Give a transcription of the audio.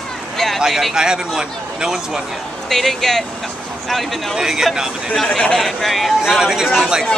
Yeah, I haven't won. No one's won yet. They didn't get. I don't even know. They didn't get nominated. Nominated, right? I think there's only like